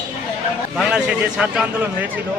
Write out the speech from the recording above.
বাংলাদেশে যে ছাত্র আন্দোলন হয়েছিল।